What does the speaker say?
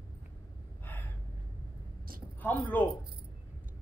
हम लोग।